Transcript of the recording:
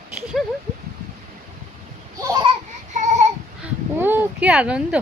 ও কি আনন্দ।